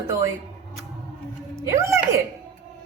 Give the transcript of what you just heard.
તો હોય એવું લાગે.